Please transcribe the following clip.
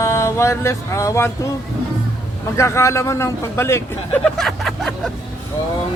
Wireless 1-2. Magkakaalaman ng pagbalik. Kung